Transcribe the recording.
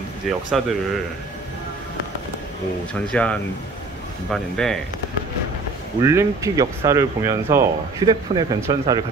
이제 역사들을 뭐 전시한 공간인데, 올림픽 역사를 보면서 휴대폰의 변천사를.